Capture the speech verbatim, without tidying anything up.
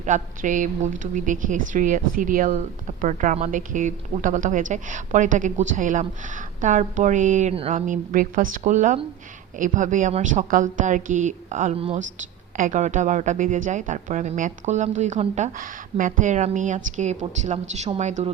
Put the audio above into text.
রাত্রে মুভি টুভি দেখে, সিরিয়াল, তারপর ড্রামা দেখে উল্টাপাল্টা হয়ে যায়। পরে এটাকে গুছাইলাম, তারপরে আমি ব্রেকফাস্ট করলাম। এইভাবেই আমার সকালটা আর কি অলমোস্ট এগারোটা বারোটা বেজে যায়। তারপর আমি ম্যাথ করলাম দুই ঘন্টা। ম্যাথের আমি আজকে পড়ছিলাম হচ্ছে সময়।